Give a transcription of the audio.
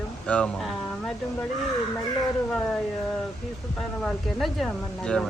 மற்றும்படி நல்ல ஒரு பீஸ்ஃபுல்லான வாழ்க்கைன்னா ஜெர்மன்.